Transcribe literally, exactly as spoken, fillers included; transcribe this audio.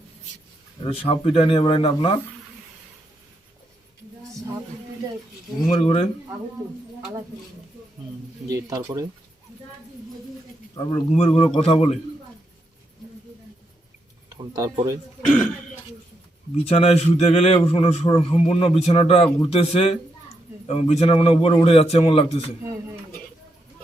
এটা সাপ পিটা নিয়ে বেড়ায় না আপনার ঘুমের ঘরে? হুম, জি, তারপরে? তারপরে ঘুমের ঘরে কথা বলে। তারপরে? বিছানায় শুতে গেলে সম্পূর্ণ বিছানাটা ঘুরতেছে এবং বিছানা মানে উপরে উঠে যাচ্ছে এমন লাগতেছে।